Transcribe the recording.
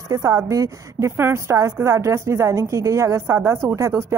के साथ भी डिफरेंट स्टाइल्स के साथ ड्रेस डिज़ाइनिंग की गई है। अगर सादा सूट है तो उस पर।